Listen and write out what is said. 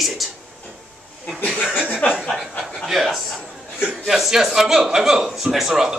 It. Yes. Yes, yes, I will, Sir Arthur.